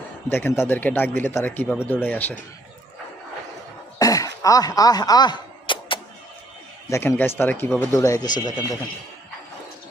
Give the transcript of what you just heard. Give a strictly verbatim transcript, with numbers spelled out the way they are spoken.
দেখেন তাদেরকে ডাক দিলে তারা কিভাবে দৌড়াই আসে। আহ আহ আহ, দেখেন গাইস, তারা কিভাবে দৌড়াইতেছে, দেখেন দেখেন।